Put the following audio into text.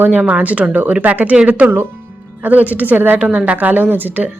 ഞാൻ വാങ്ങിച്ചിട്ടുണ്ട്. ഒരു പാക്കറ്റ് എടുത്തുള്ളൂ. അത് വെച്ചിട്ട് ചെറുതായിട്ടൊന്ന് ഉണ്ടാക്കാമല്ലോ എന്ന് വെച്ചിട്ട്.